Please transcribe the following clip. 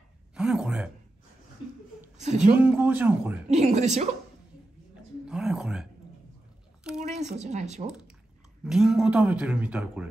何これ。リンゴじゃんこれ。リンゴでしょ。何これ。ほうれん草じゃないでしょ。リンゴ食べてるみたいこれ。